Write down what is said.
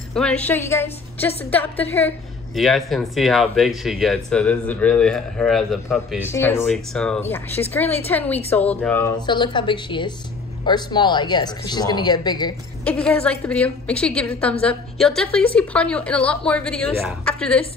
We want to show you guys, just adopted her. You guys can see how big she gets. So this is really her as a puppy, 10 weeks old. Yeah, she's currently 10 weeks old. No. So look how big she is. Or small, I guess, because she's gonna get bigger. If you guys like the video, make sure you give it a thumbs up. You'll definitely see Ponyo in a lot more videos after this.